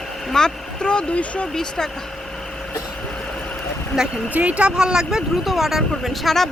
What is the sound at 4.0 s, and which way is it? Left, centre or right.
Speech, centre.